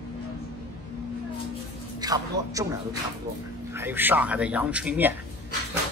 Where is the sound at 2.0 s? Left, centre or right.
Centre.